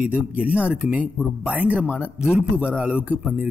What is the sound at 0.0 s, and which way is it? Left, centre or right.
Speech, right.